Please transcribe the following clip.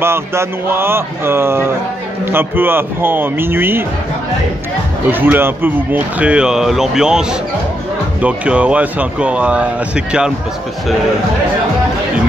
Bar danois, un peu avant minuit. Donc, je voulais un peu vous montrer l'ambiance. Donc ouais, c'est encore assez calme parce que c'est une